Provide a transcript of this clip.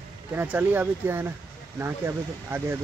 केना चली अभी क्या है ना, नहा के अभी आधे।